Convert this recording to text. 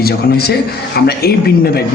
যখন হয়েছে আমরা এই ভিন্ন বেগ।